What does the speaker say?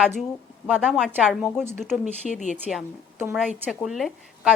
কাজু বাদাম আর চারমগজ দুটো মিশিয়ে দিয়েছি আমি। তোমরা ইচ্ছা করলে।